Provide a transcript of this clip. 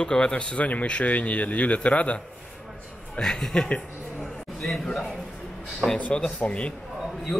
В этом сезоне мы еще и не ели. Юля, ты рада? Plain soda. Plain soda for me. You?